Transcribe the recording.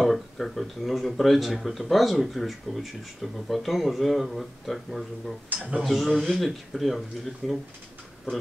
Какой-то. Нужно пройти какой-то базовый ключ получить, чтобы потом уже вот так можно было. Ну, это же великий прием, велик, ну,